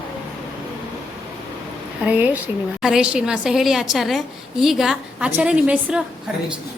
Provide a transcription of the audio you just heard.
ಹರೇ ಶ್ರೀನಿವಾಸ, ಹರೇ ಶ್ರೀನಿವಾಸ. ಹೇಳಿ ಆಚಾರ್ಯ, ಈಗ ಆಚಾರ್ಯ ನಿಮ್ಮ ಹೆಸರು? ಹರಿಕೃಷ್ಣ.